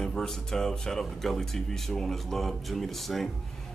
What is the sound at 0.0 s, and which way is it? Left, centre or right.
Speech, centre.